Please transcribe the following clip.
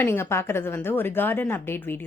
நீங்கள் பார்க்குறது வந்து ஒரு garden update video.